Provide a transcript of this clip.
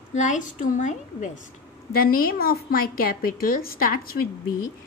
lies to my west. The name of my capital starts with B.